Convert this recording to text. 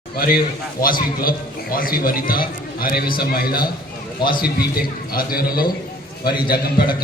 మరియు వాసవి క్లబ్, వాసవి వనిత, ఆర్యవైశ్య మహిళ, వాసవి బీటెక్ ఆధ్వర్యంలో మరి జగ్గంపేట.